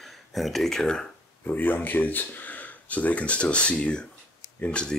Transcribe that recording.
And a daycare for young kids, so they can still see you into the